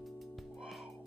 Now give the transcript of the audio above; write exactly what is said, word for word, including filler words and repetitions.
Whoa.